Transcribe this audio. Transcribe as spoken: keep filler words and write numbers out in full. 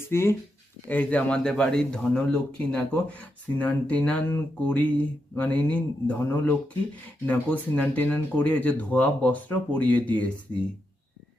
এই যে আমাদের বাড়ির ধনলক্ষ্মী নাকো স্নান টিনান করি, মানে ইনি ধনলক্ষ্মী নাকো স্নান টিনান করি এই যে ধোয়া বস্ত্র পরিয়ে দিয়েছি।